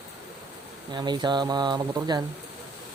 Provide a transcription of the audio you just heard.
Kaya may sa mga magmotor dyan.